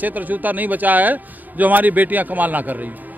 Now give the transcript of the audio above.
क्षेत्र अछूता नहीं बचा है जो हमारी बेटियां कमाल ना कर रही हैं।